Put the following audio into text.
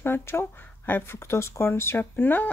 ናቸው። High fructose corn syrup እና